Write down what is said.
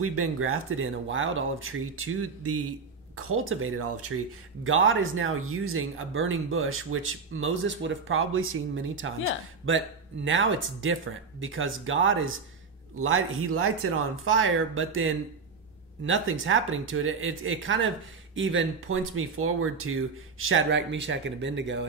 We've been grafted in a wild olive tree to the cultivated olive tree. God is now using a burning bush, which Moses would have probably seen many times. Yeah. But now it's different because God is light. He lights it on fire, but then nothing's happening to it. It kind of even points me forward to Shadrach, Meshach, and Abednego.